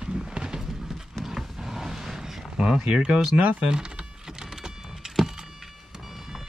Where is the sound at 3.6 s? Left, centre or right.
Right.